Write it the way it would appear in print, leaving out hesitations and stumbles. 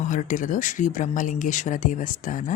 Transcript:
ಹೊರಟಿರೋದು ಶ್ರೀ ಬ್ರಹ್ಮಲಿಂಗೇಶ್ವರ ದೇವಸ್ಥಾನ.